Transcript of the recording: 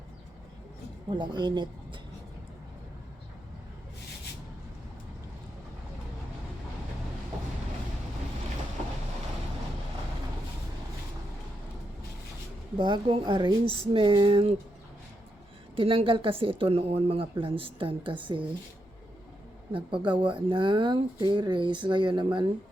Walang init. Bagong arrangement. Tinanggal kasi ito noon, mga plant stand, kasi nagpagawa ng terrace. Ngayon naman.